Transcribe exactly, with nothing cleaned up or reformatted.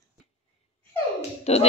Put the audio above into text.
तो।